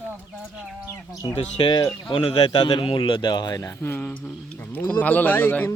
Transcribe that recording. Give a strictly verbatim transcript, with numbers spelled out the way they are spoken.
কিন্তু সে অনুযায়ী তাদের মূল্য দেওয়া হয় না। হুম হুম খুব ভালো লাগলো।